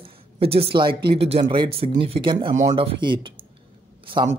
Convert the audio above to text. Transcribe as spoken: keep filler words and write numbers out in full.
which is likely to generate significant amount of heat. Some.